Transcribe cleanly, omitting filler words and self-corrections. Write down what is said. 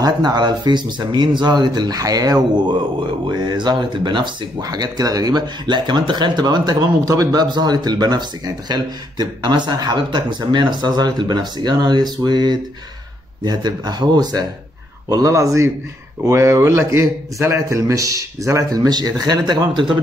أمهاتنا على الفيس مسمين زهرة الحياة وزهرة البنفسج وحاجات كده غريبة. لا كمان تخيل تبقى انت كمان مرتبط بقى بزهرة البنفسج، يعني تخيل تبقى مثلا حبيبتك مسمية نفسها زهرة البنفسج، يا نهار أسود، دي هتبقى حوسة والله العظيم. ويقول لك إيه، زلعة المش، زلعة المش، يعني تخيل انت كمان بترتبط.